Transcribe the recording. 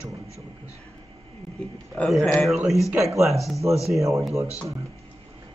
George Lucas. Okay. Here, he's got glasses. Let's see how he looks.